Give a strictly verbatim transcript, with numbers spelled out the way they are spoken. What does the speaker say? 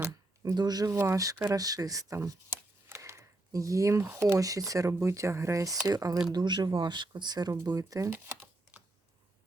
Дуже важко рашистам. Їм хочеться робити агресію, але дуже важко це робити.